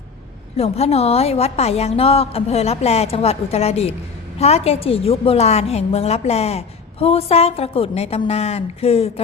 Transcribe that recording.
หลวงพ่อน้อย วัดป่ายางนอก อำเภอลับแล จังหวัดอุตรดิตถ์ พระเกจิยุคโบราณแห่งเมืองลับแล ผู้สร้างตะกรุดในตำนาน คือ